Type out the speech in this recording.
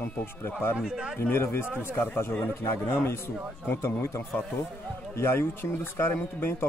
Um pouco de preparo, primeira vez que os caras estão jogando aqui na grama, isso conta muito, é um fator. E aí o time dos caras é muito bem.